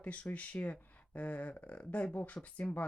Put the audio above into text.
Що ще, дай Бог, щоб Сімба.